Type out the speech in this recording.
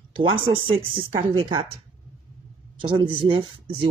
305 684 79.